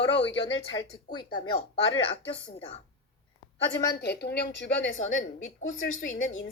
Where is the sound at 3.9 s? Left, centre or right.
Left.